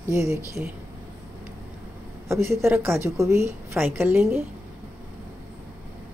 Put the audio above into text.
ये देखिए, अब इसी तरह काजू को भी फ्राई कर लेंगे।